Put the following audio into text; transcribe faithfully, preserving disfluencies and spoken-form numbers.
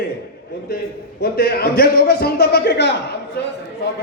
कोणते कोणते? जे दोघं संस्थापक आहे का? आमचं.